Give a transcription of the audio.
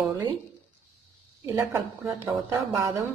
ఇలా కలుపుకున్న తర్వాత బాదం.